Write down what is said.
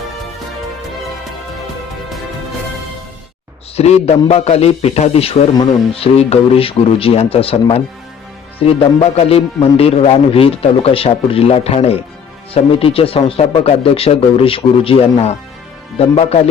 श्री दंबाकाली पीठाधीश्वर म्हणून श्री गौरीश गुरुजी यांचा सन्मान. श्री दंबाकाली मंदिर, रानवीर, तालुका शहापूर, जिल्हा ठाणे समितीचे संस्थापक अध्यक्ष गौरीश गुरुजी यांना दंबाकाली.